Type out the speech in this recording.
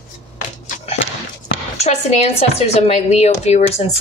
Trusted ancestors of my Leo viewers and